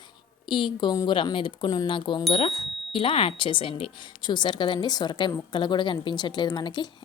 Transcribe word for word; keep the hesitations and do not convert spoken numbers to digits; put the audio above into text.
ఈ గోంగూర మెదుపుకుని ఉన్న గోంగూర ఇలా యాడ్ చేసేయండి. చూసారు కదండి, సొరకాయ ముక్కలు కూడా కనిపించట్లేదు మనకి.